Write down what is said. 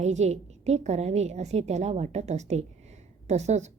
पाहिजे ते करावे असे त्याला वाटत असते. तसंच.